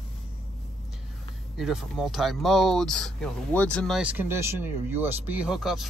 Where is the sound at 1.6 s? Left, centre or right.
Centre.